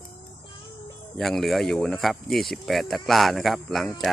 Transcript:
ยังเหลืออยู่นะครับ 28 ตะกร้านะครับ หลังจาก